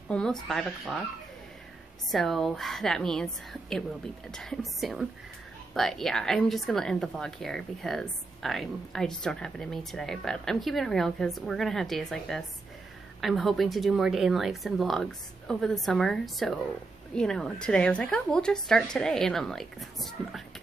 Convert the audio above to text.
Almost 5 o'clock. So that means it will be bedtime soon. But yeah, I'm just gonna end the vlog here because I just don't have it in me today. But I'm keeping it real because we're gonna have days like this. I'm hoping to do more day in lives and vlogs over the summer. So, you know, today I was like, oh, we'll just start today. And I'm like, that's not a good